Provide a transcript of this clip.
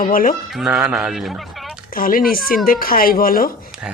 বলো? না না, আসবে না। তাহলে নিশ্চিন্তে খাই বলো। হ্যাঁ।